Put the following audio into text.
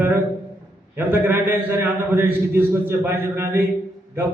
ఎంత గ్రాంట్ అయినా సరే ఆంధ్రప్రదేశ్కి తీసుకొచ్చే బాధ్యత నాది. డబ్బు.